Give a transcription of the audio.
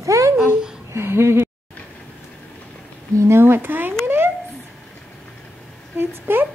Penny. You know what time it is? It's bedtime.